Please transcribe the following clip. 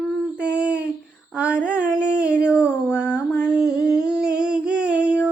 ಅರಳಿರುವ ಮಲ್ಲಿಗೆಯು.